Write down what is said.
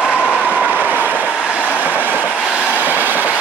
(no speech)